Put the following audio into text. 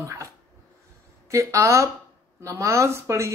कि आप नमाज पढ़िए।